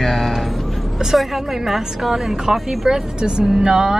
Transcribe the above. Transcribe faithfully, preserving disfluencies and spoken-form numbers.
So I had my mask on and coffee breath does not.